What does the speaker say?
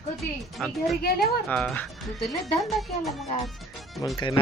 कधी? मी घरी गेल्यावर? हा. तू तर लय धंदा केला मग आज. मग काय.